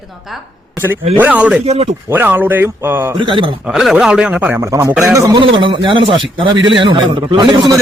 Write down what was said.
നോക്കാം. ഒരാളുടെയും ഒരു കാര്യം പറയണം. അല്ലല്ല, ഒരാളുടെയും അങ്ങനെ പറയാൻ പറ്റില്ല. അപ്പൊ മമ്മൂക്കയുടെ എന്താ സംഭവം എന്ന് പറഞ്ഞാൽ ഞാനാണ് സാക്ഷി. കാരണം ആ വീഡിയോയിൽ ഞാനും ഉണ്ടായിരുന്നു. അതിനെക്കുറിച്ചൊന്നും.